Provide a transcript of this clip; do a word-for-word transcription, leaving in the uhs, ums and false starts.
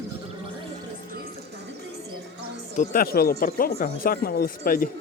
Тут теж велопарковка, гусак на велосипеді.